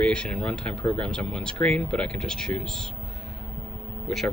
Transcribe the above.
And runtime programs on one screen, but I can just choose whichever.